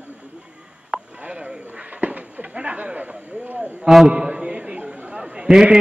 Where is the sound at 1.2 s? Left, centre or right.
Right.